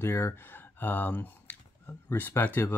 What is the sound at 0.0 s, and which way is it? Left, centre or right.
Speech, left.